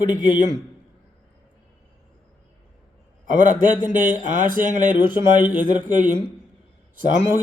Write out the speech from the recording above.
പിടിക്കുകയും അവർ അദ്ദേഹത്തിന്റെ ആശയങ്ങളെ രൂക്ഷമായി എതിർക്കുകയും സാമൂഹിക.